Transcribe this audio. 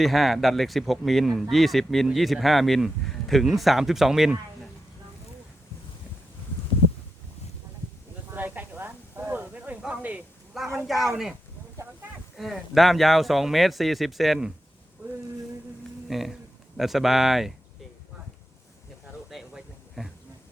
ที่ 5 ดัดเหล็ก 16 มิล 20 มิล 25 มิล ถึง 32 มิล ลากมันยาวเนี่ย ด้ามยาว 2 เมตร 40 เซนนี่ดัดสบาย